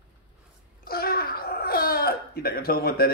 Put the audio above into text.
You're not gonna tell them what that